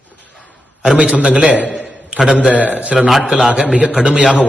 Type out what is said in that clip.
அருமை சொந்தங்களே, கடந்த சில நாட்களாக மிக கடுமையாக.